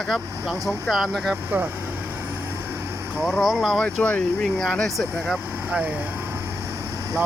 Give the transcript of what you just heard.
นะครับ หลังสงกรานต์นะครับ ก็ ขอร้องเราให้ช่วยวิ่งงานให้เสร็จนะครับ เรา